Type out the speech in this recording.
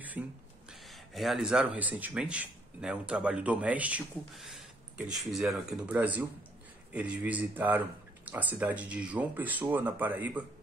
Enfim, realizaram recentemente, né, um trabalho doméstico que eles fizeram aqui no Brasil. Eles visitaram a cidade de João Pessoa, na Paraíba.